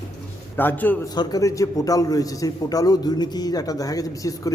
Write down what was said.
রাজ্য সরকারের যে পোর্টাল রয়েছে সেই পোর্টালেও দুর্নীতি একটা দেখা গেছে, বিশেষ করে।